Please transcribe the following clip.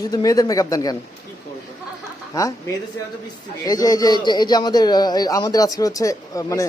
শুধু মেয়েদের মেকআপ দেন কেন? কি করবো? হ্যাঁ, মেয়েদের চেহারা তো বিশ্রী। এই যে আমাদের আজকে হচ্ছে মানে।